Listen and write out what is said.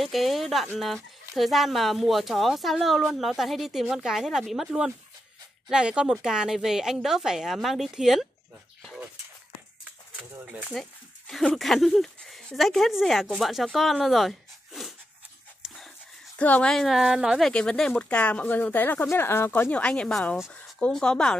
Cái đoạn thời gian mà mùa chó xa lơ luôn, nó toàn hay đi tìm con cái, thế là bị mất luôn. Là cái con một cà này về anh đỡ phải mang đi thiến. Đấy. Cắn rách hết rẻ của bọn chó con luôn rồi. Thường anh nói về cái vấn đề một cà, mọi người thường thấy là không biết là có nhiều anh lại bảo, cũng có bảo.